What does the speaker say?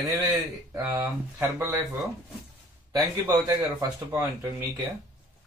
Anyway, Herbalife, thank you Bhavitha గారు. First point మీకే.